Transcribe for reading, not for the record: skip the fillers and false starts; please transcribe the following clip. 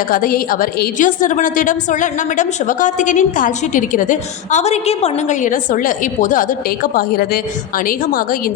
கதையை அவர் ஏஜிஎஸ் நிறுவனத்திடம் சொல்ல, நம்மிடம் சிவகார்த்திகேயனின் கால்ஷீட் இருக்கிறது, அவருக்கே பண்ணுங்கள் என சொல்ல இப்போது அது டேக்கப் ஆகிறது. அநேகமாக இந்த